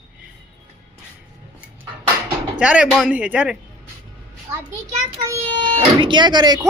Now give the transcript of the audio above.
જ્યારે બંધ હે જ્યારે. अभी क्या करिए? અભી ક્યાં કરે?